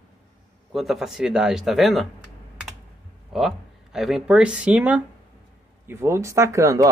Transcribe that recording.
Quanta facilidade, tá vendo? Ó, aí vem por cima e vou destacando, ó.